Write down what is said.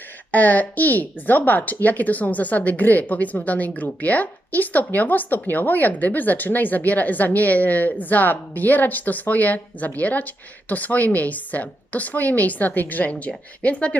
I zobacz, jakie to są zasady gry, powiedzmy w danej grupie i stopniowo, stopniowo, jak gdyby zaczynaj zabierać to swoje miejsce na tej grzędzie. Więc najpierw